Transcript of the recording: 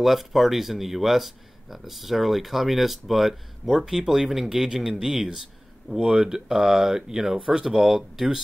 Left parties in the U.S., not necessarily communist, but more people even engaging in these would, first of all, do